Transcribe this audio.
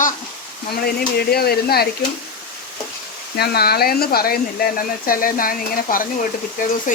നമ്മളിനി വീഡിയോ വരുന്നതായിരിക്കും. ഞാൻ നാളെയെന്ന് പറയുന്നില്ല, എന്നാന്ന് വെച്ചാൽ ഞാൻ ഇങ്ങനെ പറഞ്ഞു പോയിട്ട് പിറ്റേ ദിവസം.